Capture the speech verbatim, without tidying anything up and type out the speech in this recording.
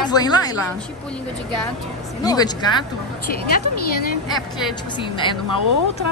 Vou, hein, Laila? Tipo língua de gato. Assim, língua de gato? Gato minha, né? É, porque, tipo assim, é numa outra